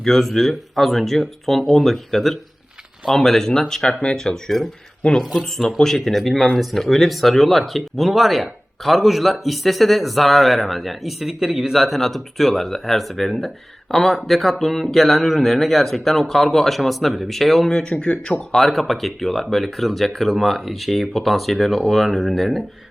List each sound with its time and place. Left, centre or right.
0.0 s speech: centre
5.0 s speech: left
5.4 s speech: centre
18.5 s speech: centre